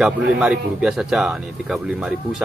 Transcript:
Rp35.000 saja. Nih 35.000.